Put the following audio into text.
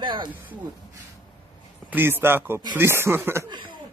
Please talk up, please.